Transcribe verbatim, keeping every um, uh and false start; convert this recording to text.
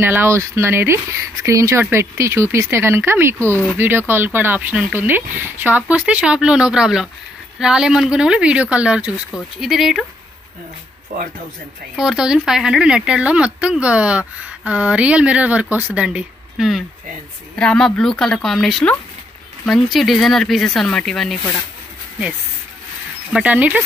ఎలా వస్తుంది అనేది స్క్రీన్ షాట్ పెట్టి చూపిస్తే కనుక మీకు వీడియో కాల్ కూడా ఆప్షన్ ఉంటుంది. షాప్కి వస్తే షాప్లో నో ప్రాబ్లం, రాలేమనుకునే వాళ్ళు వీడియో కాల్ ద్వారా చూసుకోవచ్చు. ఇది rate four thousand five. Four thousand five hundred. నెట్టెడ్లో మొత్తం real mirror work వస్తుందండి. Fancy. Rama blue colour కాంబినేషన్లో మంచి డిజైనర్ పీసెస్ అనమాట ఇవన్నీ కూడా. ఎస్, బట్ అన్నిట్లో.